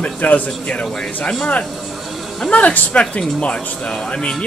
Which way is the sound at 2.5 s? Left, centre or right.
Left.